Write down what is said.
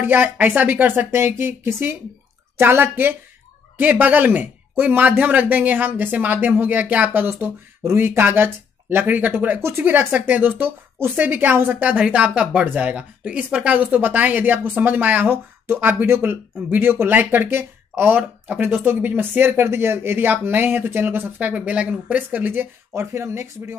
या ऐसा भी कर सकते हैं कि किसी चालक के बगल में कोई माध्यम रख देंगे हम, जैसे माध्यम हो गया क्या आपका दोस्तों, रुई, कागज, लकड़ी का टुकड़ा, कुछ भी रख सकते हैं दोस्तों, उससे भी क्या हो सकता है, धारिता आपका बढ़ जाएगा। तो इस प्रकार दोस्तों बताएं, यदि आपको समझ में आया हो तो आप वीडियो को लाइक करके और अपने दोस्तों के बीच में शेयर कर दीजिए। यदि आप नए हैं तो चैनल को सब्सक्राइब कर बेल आइकन को प्रेस कर लीजिए और फिर हम नेक्स्ट वीडियो।